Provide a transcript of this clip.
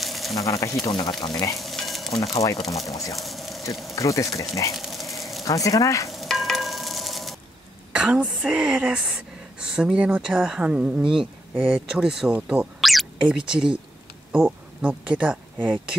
なかなか火通んなかったんでね、こんな可愛いことになってますよ。ちょっとグロテスクですね。完成かな。完成です。すみれのチャーハンに、チョリソーとエビチリを乗っけた、